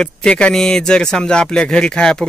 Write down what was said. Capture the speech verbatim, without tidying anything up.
प्रत्येकाने जर समजा आपल्या घरी खायापुरतं.